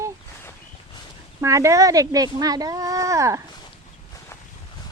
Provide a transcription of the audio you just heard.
มาเด้อเด็กๆมาเด้อ